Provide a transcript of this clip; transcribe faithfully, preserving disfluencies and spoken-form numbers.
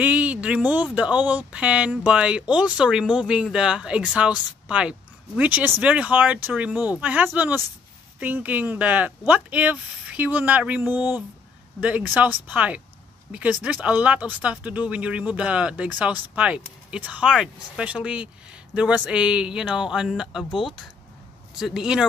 They removed the oil pan by also removing the exhaust pipe, which is very hard to remove. My husband was thinking that what if he will not remove the exhaust pipe, because there's a lot of stuff to do when you remove the, the exhaust pipe. It's hard, especially there was a, you know, an, a bolt, to the inner.